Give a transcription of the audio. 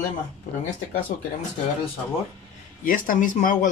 Pero en este caso queremos que agarre el sabor. Y esta misma agua.